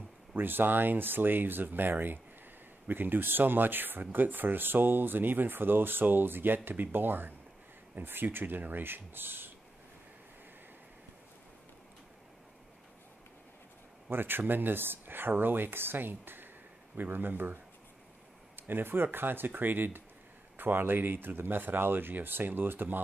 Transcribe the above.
resigned slaves of Mary, we can do so much for good for souls and even for those souls yet to be born and future generations. What a tremendous heroic saint we remember. And if we are consecrated to Our Lady through the methodology of St. Louis de